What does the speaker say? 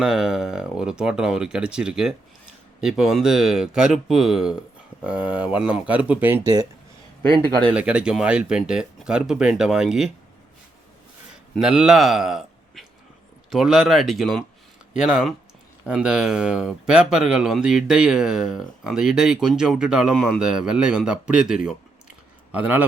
ஒரு தோற்றம் அவருக்கு கிடச்சிருக்கு. இப்போ வந்து கருப்பு வண்ணம், கருப்பு பெயிண்ட்டு கடையில் கிடைக்கும், ஆயில் பெயிண்ட்டு. கருப்பு பெயிண்ட்டை வாங்கி நல்லா தொளர அடிக்கணும். ஏன்னா அந்த பேப்பர்கள் வந்து அந்த இடை கொஞ்சம் விட்டுட்டாலும் அந்த வெள்ளை வந்து அப்படியே தெரியும். அதனால்.